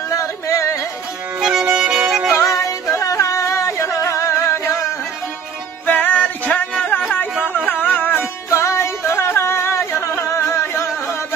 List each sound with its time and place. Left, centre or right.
0.1 s music: left
1.4 s music: centre
2.6 s music: left
5.9 s music: left
7.6 s a sound: left
8.5 s music: left